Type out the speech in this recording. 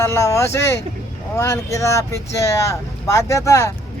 పోసి వానికి తప్పించే బాధ్యత.